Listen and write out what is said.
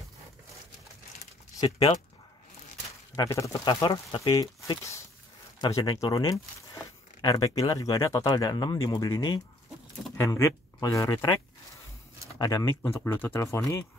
Seat belt rapid tertutup cover tapi fix, nggak bisa naik turunin. Airbag pillar juga ada, total ada 6 di mobil ini. Hand grip model retract, ada mic untuk Bluetooth teleponi.